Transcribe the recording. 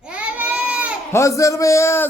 Evet. Hazır mıyız?